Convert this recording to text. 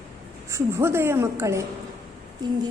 ಶುಭೋದಯ ಮಕ್ಕಳೇ. ಇಂದಿನ.